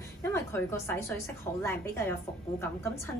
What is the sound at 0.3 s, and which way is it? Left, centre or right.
A woman's voice, centre.